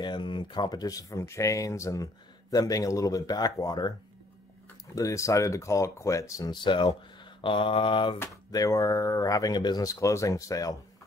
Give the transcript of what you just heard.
And competition from chains and them being a little bit backwater, they decided to call it quits. And so they were having a business closing sale.